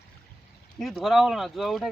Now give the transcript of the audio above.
কিন্তু ধরা হলো না, জোয়া উঠে।